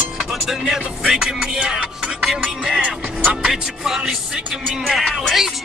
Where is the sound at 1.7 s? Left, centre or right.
Right.